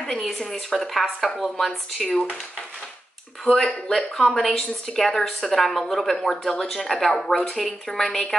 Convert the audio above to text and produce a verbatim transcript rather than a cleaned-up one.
I've been using these for the past couple of months to put lip combinations together so that I'm a little bit more diligent about rotating through my makeup.